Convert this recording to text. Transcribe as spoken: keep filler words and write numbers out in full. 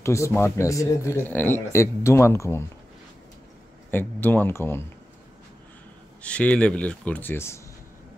তো স্মার্টনেস, একদম আনকমন, একদম আনকমন, সেই লেভেলের গর্জিয়াস।